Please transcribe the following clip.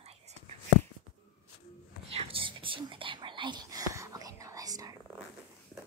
Like this. Yeah, I'm just fixing the camera lighting. Okay, now let's start.